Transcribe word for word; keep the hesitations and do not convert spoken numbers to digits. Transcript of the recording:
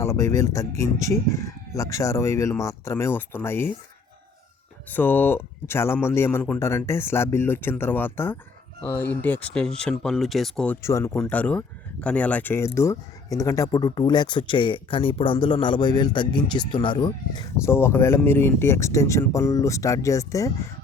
నలభై వేలు తగ్గించి లక్ష అరవై వేలు మాత్రమే వస్తున్నాయి. సో చాలామంది ఏమనుకుంటారంటే స్లాబ్ ఇల్లు వచ్చిన తర్వాత ఇంటి ఎక్స్టెన్షన్ పనులు చేసుకోవచ్చు అనుకుంటారు. కానీ అలా చేయొద్దు. ఎందుకంటే అప్పుడు టూ ల్యాక్స్ వచ్చాయి, కానీ ఇప్పుడు అందులో నలభై వేలు తగ్గించి ఇస్తున్నారు. సో ఒకవేళ మీరు ఇంటి ఎక్స్టెన్షన్ పనులు స్టార్ట్ చేస్తే.